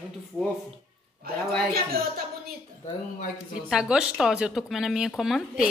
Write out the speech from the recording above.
Muito fofo. Dá like. Tá bonita. Dá um likezinho. E tá gostosa. Eu tô comendo a minha com manteiga.